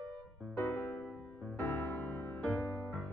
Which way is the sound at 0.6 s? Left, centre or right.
Left.